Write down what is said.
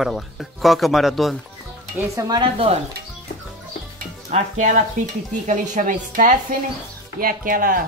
Bora lá. Qual que é o Maradona? Esse é o Maradona. Aquela pititica ali chama Stephanie e aquela